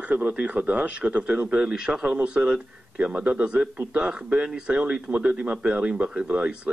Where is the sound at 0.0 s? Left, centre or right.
Right.